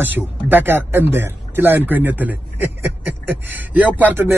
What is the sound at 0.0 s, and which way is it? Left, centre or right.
A man's voice, right.